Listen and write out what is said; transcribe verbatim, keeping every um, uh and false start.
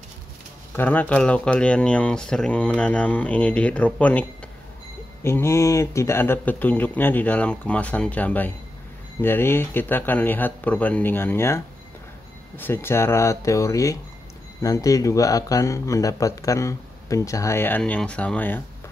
Karena kalau kalian yang sering menanam ini di hidroponik, ini tidak ada petunjuknya di dalam kemasan cabai. Jadi kita akan lihat perbandingannya secara teori, nanti juga akan mendapatkan pencahayaan yang sama ya.